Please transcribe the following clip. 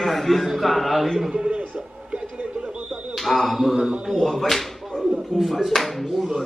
Defesa do caralho, hein, mano. Ah, mano, porra, vai no cu, faz o gol, mano.